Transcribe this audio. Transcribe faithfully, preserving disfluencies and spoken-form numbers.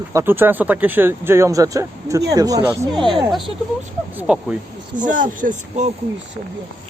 A tu często takie się dzieją rzeczy? Czy Nie, pierwszy raz? właśnie nie. Właśnie to był spokój. Spokój. Zawsze spokój sobie.